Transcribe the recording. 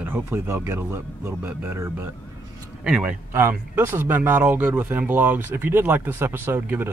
Hopefully they'll get a little bit better. But anyway, this has been Matt Allgood with MVlogs. If you did like this episode, give it a